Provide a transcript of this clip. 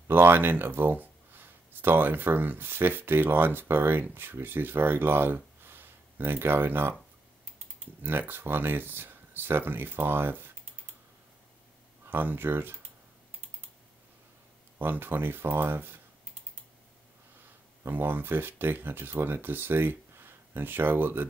Line interval starting from 50 lines per inch, which is very low, and then going up. Next one is 75, 100, 125 and 150. I just wanted to see and show what the